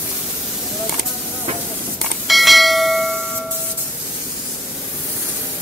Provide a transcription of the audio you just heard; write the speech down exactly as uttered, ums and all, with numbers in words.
(no speech)